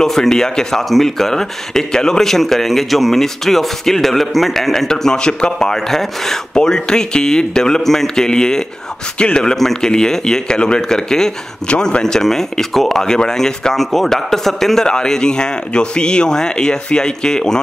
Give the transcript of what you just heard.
Of India के साथ मिलकर एक कोलैबोरेशन करेंगे जो Ministry of Skill Development and Entrepreneurship का पार्ट है। पोल्ट्री की डेवलपमेंट के लिए, स्किल डेवलपमेंट के लिए ये कोलैबोरेट करके जॉइंट वेंचर में इसको आगे बढ़ाएंगे इस काम को। डॉक्टर सत्येंद्र आर्य जी हैं जो CEO हैं ASCI के, उन्होंने।